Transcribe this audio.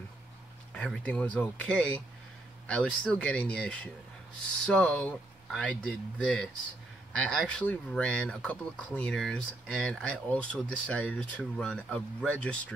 Everything was okay. I was still getting the issue. So I did this. I actually ran a couple of cleaners, and I also decided to run a registry.